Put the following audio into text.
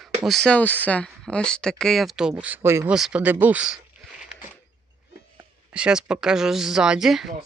Усе, усе. Ось такий автобус. Ой, господи, бус. Зараз покажу ззаді.